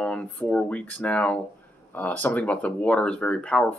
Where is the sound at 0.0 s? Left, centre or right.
Centre.